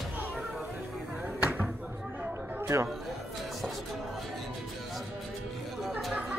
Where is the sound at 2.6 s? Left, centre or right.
Right.